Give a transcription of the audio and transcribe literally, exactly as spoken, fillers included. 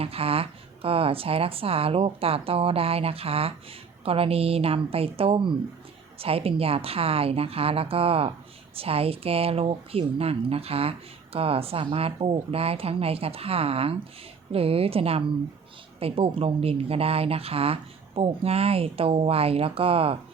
นะคะ ก็ใช้รักษาโรคตาต้อได้นะคะ กรณีนำไปต้ม ใช้เป็นยาถ่ายนะคะ แล้วก็ใช้แก้โรคผิวหนังนะคะ ก็สามารถปลูกได้ทั้งในกระถาง หรือจะนำ ไปปลูกลงดินก็ได้นะคะ ปลูกง่ายโตไวแล้วก็